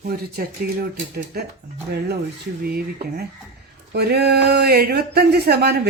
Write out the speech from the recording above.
ഒരു ചട്ടിയിലോട്ടിട്ടിട്ട് വെള്ളം ഒഴിച്ച് വേവിക്കണേ. ഒരു 75%